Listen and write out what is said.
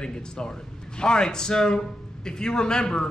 And get started. All right, so if you remember,